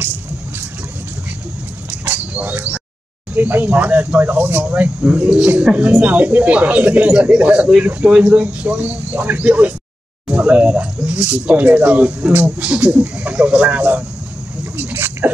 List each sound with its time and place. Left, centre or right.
1.9 s bird: right
3.3 s speech: right
12.3 s speech: right
12.5 s speech: right
14.9 s dog: right